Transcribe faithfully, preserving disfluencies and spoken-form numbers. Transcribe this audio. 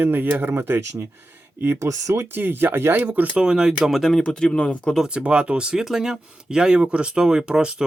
Не є герметичні. І по суті, я, я її використовую навіть вдома, де мені потрібно в кладовці багато освітлення, я її використовую просто.